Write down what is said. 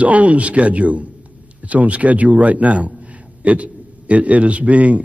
Own schedule. Its own schedule right now. It is being.